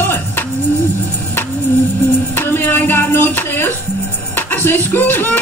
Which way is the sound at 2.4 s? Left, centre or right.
Left.